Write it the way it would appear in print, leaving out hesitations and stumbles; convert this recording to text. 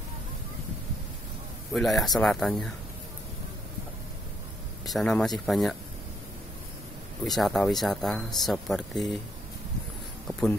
Wilayah selatannya. Di sana masih banyak wisata-wisata seperti kebun.